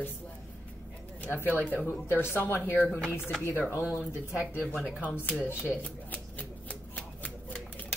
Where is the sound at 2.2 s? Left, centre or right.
Left.